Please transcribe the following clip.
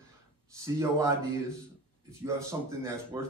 See your ideas. If you have something that's worth